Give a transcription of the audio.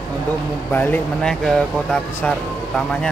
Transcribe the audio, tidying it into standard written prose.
Untuk balik meneh ke kota besar, utamanya.